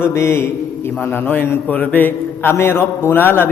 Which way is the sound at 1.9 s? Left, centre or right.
Left.